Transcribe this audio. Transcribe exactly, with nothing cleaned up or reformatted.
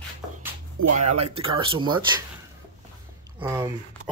Why I like the car so much. Um,